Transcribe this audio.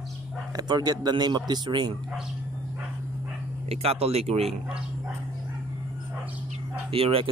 I forget the name of this ring. A Catholic ring. Do you recognize?